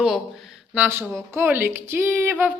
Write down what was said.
До нашого колектива.